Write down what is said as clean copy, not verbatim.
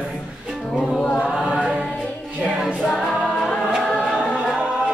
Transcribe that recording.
Why can't I?